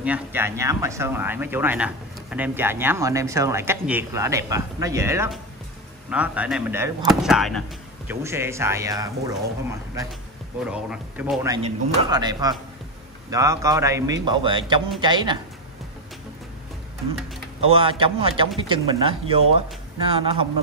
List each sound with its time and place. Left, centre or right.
0.0 s speech: centre
10.7 s speech: centre
17.6 s speech: centre